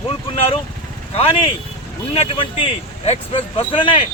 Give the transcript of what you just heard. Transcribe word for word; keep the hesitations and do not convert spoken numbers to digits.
పూనుకున్నారు. కానీ ఉన్నటువంటి ఎక్స్ప్రెస్ బస్సులనే.